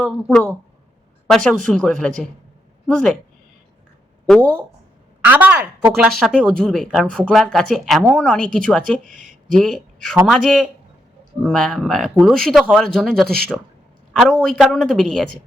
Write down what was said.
পুরো পয়সা উসুল করে ফেলেছে, বুঝলে? ও আবার ফোকলার সাথে ও জুড়বে, কারণ ফোকলার কাছে এমন অনেক কিছু আছে যে সমাজে কুলসিত হওয়ার জন্য যথেষ্ট। আর ও ওই কারণে তো বেরিয়ে গেছে।